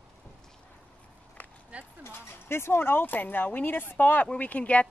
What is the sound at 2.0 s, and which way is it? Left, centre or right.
Speech, left.